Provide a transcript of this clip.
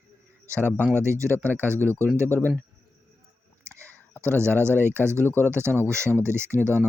সারা বাংলাদেশ জুড়ে আপনারা কাজগুলো করে নিতে পারবেন। আপনারা যারা যারা এই কাজগুলো করাতে চান, অবশ্যই আমাদের স্ক্রিনে দেওয়া।